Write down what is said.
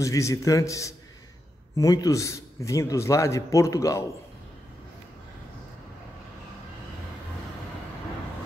Visitantes, muitos vindos lá de Portugal.